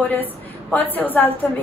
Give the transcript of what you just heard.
Pode ser usado também.